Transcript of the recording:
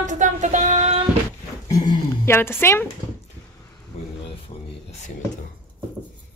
טאטאם טאטאם. יאללה, תשים. בואי נראה איפה אני אשים את.